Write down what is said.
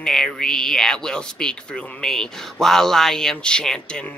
Neriat will speak through me while I am chanting.